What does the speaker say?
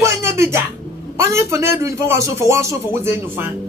Wɔnyɛ bi da. Ɔnye fa n'edu nifa wɔso fa wɔso fa wodze enyufa.